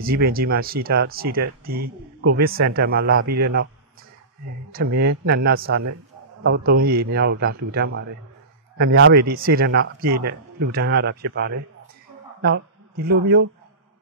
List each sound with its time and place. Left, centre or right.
0.0 s speech: right
4.9 s speech: right